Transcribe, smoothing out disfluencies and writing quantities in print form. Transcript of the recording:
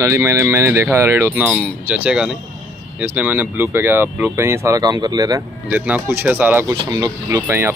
मैंने देखा रेड उतना जचेगा नहीं, इसलिए मैंने ब्लू पे गया। ब्लू पे ही सारा काम कर ले रहे हैं, जितना कुछ है सारा कुछ हम लोग ब्लू पे ही।